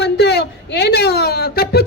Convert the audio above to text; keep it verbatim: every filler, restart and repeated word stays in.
ಒಂದು ಏನು ಕಪ್ಪು.